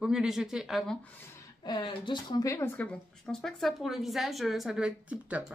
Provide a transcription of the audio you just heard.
Vaut mieux les jeter avant de se tromper parce que bon, je pense pas que ça pour le visage, ça doit être tip top.